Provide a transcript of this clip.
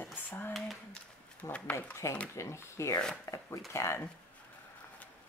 Aside. We'll make change in here if we can.